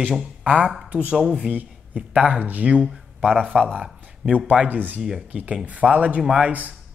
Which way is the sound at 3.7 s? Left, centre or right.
Right.